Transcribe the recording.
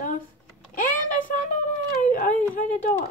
And I found out I had a dog.